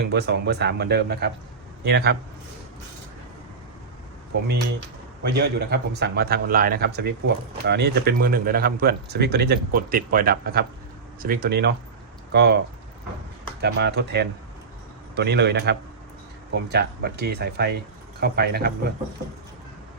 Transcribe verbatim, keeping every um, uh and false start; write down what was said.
หนึ่งเบอร์สองเบอร์สามเหมือนเดิมนะครับ นี่นะครับ ผมมีไว้เยอะอยู่นะครับ ผมสั่งมาทางออนไลน์นะครับสวิตช์พวกอันนี้จะเป็นมือหนึ่งเลยนะครับเพื่อนสวิตช์ตัวนี้จะกดติดปล่อยดับนะครับ สวิตช์ตัวนี้เนาะ ก็ จะมาทดแทน ตัวนี้เลยนะครับ ผมจะบัดกรีสายไฟเข้าไปนะครับเพื่อน